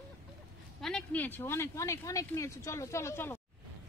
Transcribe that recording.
অনেক নিয়েছে, অনেক অনেক অনেক নিয়েছে। চলো চলো চলো।